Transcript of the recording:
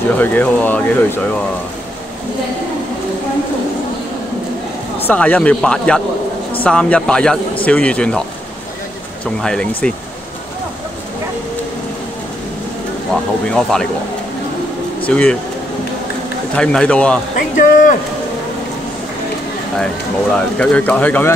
要去幾好啊，幾去水喎！31秒81，3181，小雨轉堂，仲係領先。哇！後邊嗰個發力喎，小雨，你睇唔睇到啊？頂住！係冇啦，佢咁樣。